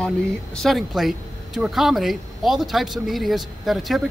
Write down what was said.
On the setting plate to accommodate all the types of medias that a typical